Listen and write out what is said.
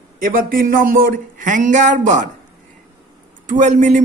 এবার 3 নম্বর হ্যাঙ্গার বার, 12 mm।